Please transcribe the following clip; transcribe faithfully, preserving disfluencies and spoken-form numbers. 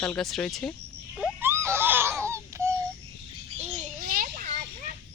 তাল গাছ রয়েছে।